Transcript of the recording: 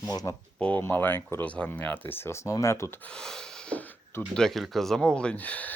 Можна помаленьку розганятися. Основне тут декілька замовлень.